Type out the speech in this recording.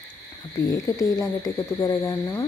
අපි ඒකට ඊළඟට එකතු කරගන්නවා.